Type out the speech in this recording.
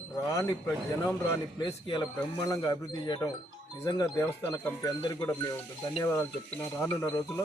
రాని జనం రాని ప్లేస్కి ఇలా బ్రహ్మాండంగా అభివృద్ధి చేయడం నిజంగా దేవస్థాన కమిటీ అందరికీ కూడా మేము ధన్యవాదాలు చెప్తున్నాం. రానున్న రోజుల్లో.